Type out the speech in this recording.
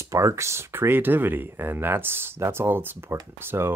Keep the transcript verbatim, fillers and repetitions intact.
Sparks creativity, and that's that's all that's important. So.